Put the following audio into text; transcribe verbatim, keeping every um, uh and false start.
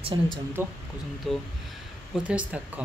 천 원 정도, 그 정도 호텔스닷컴.